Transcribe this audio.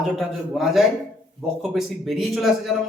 পাঁজর টাঁজর গোনা যায়, বক্ষপেশি বেরিয়ে চলে আসে যেন।